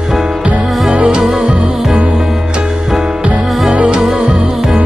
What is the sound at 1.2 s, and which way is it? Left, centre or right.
Music, centre.